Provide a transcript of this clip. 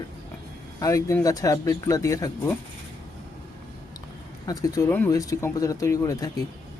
আরেকদিন গাছের আপডেটগুলো দিয়ে থাকবো। আজকে চলুন ওয়েস্ট ডিকম্পোজারটা তৈরি করে থাকি।